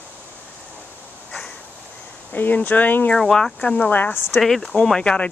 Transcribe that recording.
Are you enjoying your walk on the last day? Oh my god, I